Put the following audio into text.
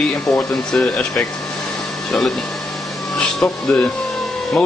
Important aspect. So let me stop the motor.